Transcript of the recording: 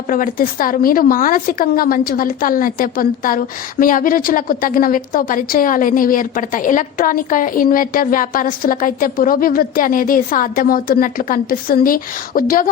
ప్రవర్తిస్తారు. మీరు మానసికంగా మంచి ఫలితాలను అయితే పొందుతారు. మీ అభిరుచులకు తగిన వ్యక్తితో పరిచయాలు అనేవి ఏర్పడతాయి. ఎలక్ట్రానిక్ ఇన్వర్టర్ వ్యాపారస్తులకైతే పురోభివృద్ధి అనేది సాధ్యమవుతున్నట్లు కనిపిస్తుంది. ఉద్యోగ